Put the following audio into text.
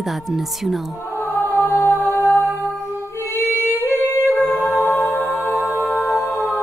Nacional.